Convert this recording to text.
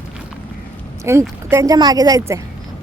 त्यांच्या मागे जायचंय.